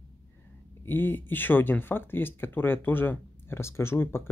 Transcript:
И еще один факт есть, который я тоже расскажу и покажу.